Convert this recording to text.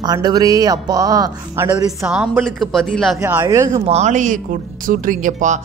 ஆண்டவரே அப்பா, ஆண்டவரே சாம்பலுக்கு பதிலாக அழகு மாலையை சூட்டுறீங்கப்பா.